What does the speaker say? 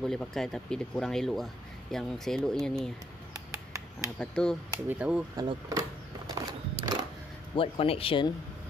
Boleh pakai, tapi dia kurang elok lah. Yang seeloknya ni. Lepas tu saya beritahu kalau buat connection.